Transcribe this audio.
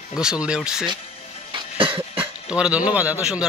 গোসল দিয়ে উঠছে। তোমার ধন্যবাদ এত সুন্দর।